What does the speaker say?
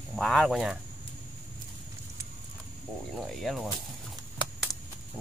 Bá luôn cả nhà. Ui, nó ỉa luôn.